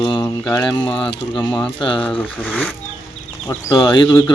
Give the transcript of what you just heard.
ಗಾಳೆಮ್ಮ, ದುರ್ಗಮ್ಮ ಅಂತ ಅದು ಸರ್. ಇದು ಒಟ್ಟು 5 ವಿಗ್ರಹ.